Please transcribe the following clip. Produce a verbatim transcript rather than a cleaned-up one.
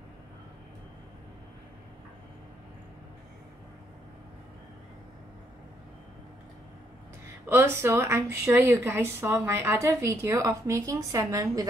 Also, I'm sure you guys saw my other video of making salmon with